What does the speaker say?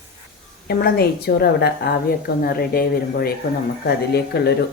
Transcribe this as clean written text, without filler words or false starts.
നമ്മളെ നെയ്ച്ചോറ് അവിടെ ആവിയൊക്കെ ഒന്ന് റെഡിയായി വരുമ്പോഴേക്കും നമുക്ക് അതിലേക്കുള്ളൊരു